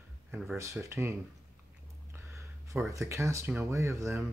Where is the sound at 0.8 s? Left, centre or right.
Right.